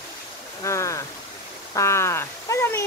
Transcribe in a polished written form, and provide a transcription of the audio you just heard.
ปลา ก็จะมี